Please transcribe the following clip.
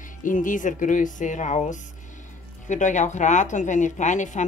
in dieser Größe raus. Ich würde euch auch raten, wenn ihr kleine